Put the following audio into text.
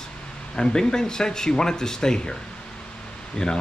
And Bingbing said she wanted to stay here. You know,